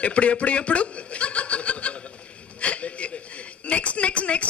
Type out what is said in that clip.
ఎప్పుడు ఎప్పుడు ఎప్పుడు? Next next next.